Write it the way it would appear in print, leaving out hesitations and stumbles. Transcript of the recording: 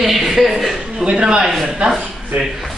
¿Tú qué trabajas, verdad? Sí.